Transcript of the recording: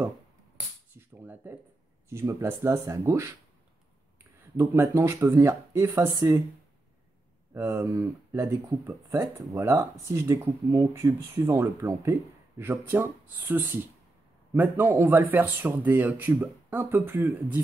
Si je tourne la tête, si je me place là, c'est à gauche. Donc maintenant, je peux venir effacer la découpe faite. Voilà. Si je découpe mon cube suivant le plan P, j'obtiens ceci. Maintenant, on va le faire sur des cubes un peu plus différents.